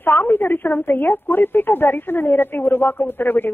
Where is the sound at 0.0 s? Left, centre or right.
Left.